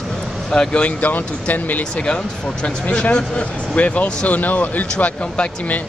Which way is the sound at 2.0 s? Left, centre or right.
Left.